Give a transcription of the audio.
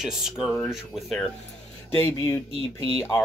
Scourge with their debut EP, Our